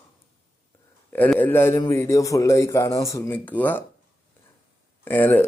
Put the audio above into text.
എല്ലാവരും വീഡിയോ ഫുള്ളായി കാണാൻ ശ്രമിക്കുക. നേരെ.